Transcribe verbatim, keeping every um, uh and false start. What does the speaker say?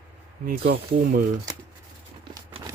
นี่ก็คู่มือ